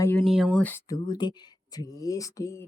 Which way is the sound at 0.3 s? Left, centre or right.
Centre.